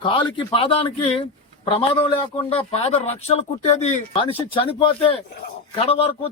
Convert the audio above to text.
కాలుకి పాదానికి ప్రమాదం లేకుండా పాద రక్షలు కుట్టేది. మనిషి చనిపోతే కడ వరకు.